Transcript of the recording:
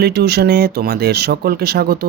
টিউশনে তোমাদের সকলকে স্বাগত।